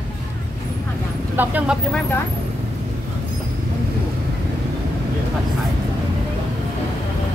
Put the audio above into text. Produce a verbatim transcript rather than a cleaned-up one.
Đọc chân mập giùm em cái.